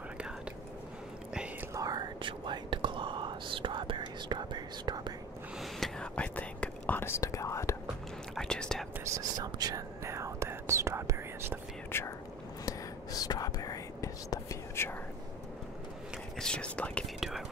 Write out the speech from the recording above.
What I got? A large white claw, strawberry, strawberry, strawberry. I think, honest to God, I just have this assumption now that strawberry is the future. Strawberry is the future. It's just like if you do it.